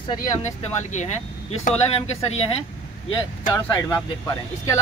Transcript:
सरिये हमने इस्तेमाल किए हैं, ये 16 mm के सरिये हैं, ये चारों साइड में आप देख पा रहे हैं। इसके अलावा।